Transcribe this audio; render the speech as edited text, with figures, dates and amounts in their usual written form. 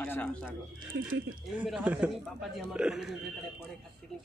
अच्छा। सागर। यही में रहत तनी। पापा जी हमारे कॉलेज में भेज रहे पढ़े खातिर।